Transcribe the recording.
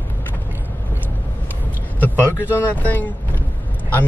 The focus on that thing, I